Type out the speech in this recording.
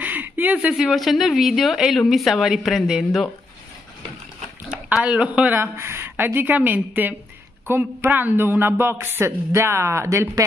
Io stessi facendo il video e lui mi stava riprendendo. Allora, praticamente comprando una box del